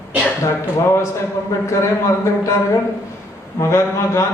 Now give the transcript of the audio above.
Doctor Baba Saheb அம்பேத்கரை மறந்து விட்டார்கள், மகாத்மா.